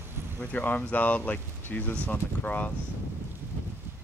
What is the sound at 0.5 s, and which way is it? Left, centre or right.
Speech, left.